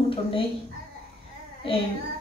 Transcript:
Mus rau neb. Es.